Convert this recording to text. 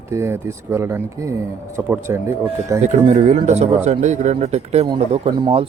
తీసుకువెళ్ళడానికి సపోర్ట్ చేయండి. Okay, thank. ఇక్కడ మీరు వీలుంటే సపోర్ట్ చేయండి. ఇక్కడ ఏంటంటే టికెట్ ఏమి ఉండదు. కొన్ని మాల్స్.